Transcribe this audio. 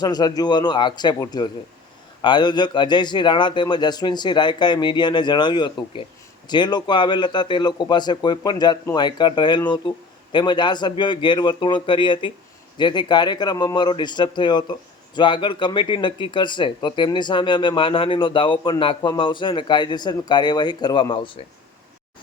સર્જ્યું હોવાનો આક્ષેપ ઉઠ્યો છે. આયોજક અજયસિંહ રાણા તેમજ અશ્વિનસિંહ રાયકાએ મીડિયાને જણાવ્યું હતું કે જે લોકો આવેલ હતા તે લોકો પાસે કોઈપણ જાતનું I card રહેલ નહોતું, તેમજ આ સભ્યોએ ગેરવર્તણૂક કરી હતી, જેથી કાર્યક્રમ અમારો ડિસ્ટર્બ થયો હતો. જો આગળ કમિટી નક્કી કરશે તો તેમની સામે અમે માનહાનિનો દાવો પણ નાખવામાં આવશે અને કાયદેસર કાર્યવાહી કરવામાં આવશે.